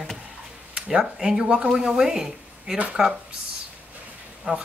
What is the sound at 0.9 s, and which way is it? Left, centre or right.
Speech, centre.